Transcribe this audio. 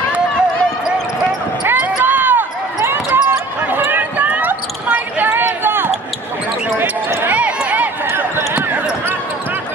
Hands up! Hands up! Hands up! Mike, your hands up!